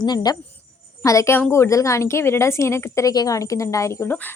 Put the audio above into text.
അതൊക്കെ അവൻ കൂടുതൽ കാണിക്കുക. ഇവരുടെ സീനൊക്കെ ഇത്രയൊക്കെ കാണിക്കുന്നുണ്ടായിരിക്കുള്ളൂ.